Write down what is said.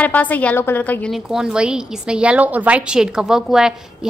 हमारे पास है yellow colour का यूनिकॉर्न, वही इसमें येलो और व्हाइट शेड का वर्क हुआ है।